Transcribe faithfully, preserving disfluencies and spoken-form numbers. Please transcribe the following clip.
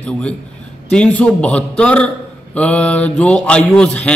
हुए तीन सौ बहत्तर जो आई ओज हैं।